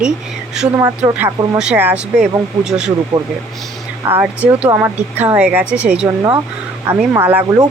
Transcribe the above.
শুধুমাত্র ঠাকুরমশাই আসবে এবং পুজো শুরু করবে। আর যেহেতু আমার দীক্ষা হয়ে গেছে, সেই জন্য আমি মালাগুলোও।